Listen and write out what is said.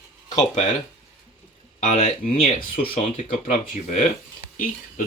Koper, ale nie suszony, tylko prawdziwy. I